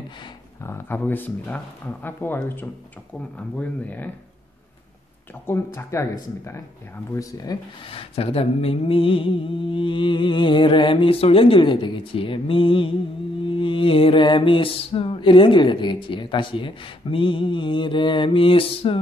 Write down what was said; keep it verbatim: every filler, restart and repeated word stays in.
아, 가보겠습니다. 아, 악보가 여기 좀 조금 안 보였네. 조금 작게 하겠습니다. 예, 안 보였어요. 자, 그 다음 미, 미, 레, 미, 솔 연결돼야 되겠지. 미, 레, 미, 솔 이렇게 연결돼야 되겠지. 다시 미, 레, 미, 솔.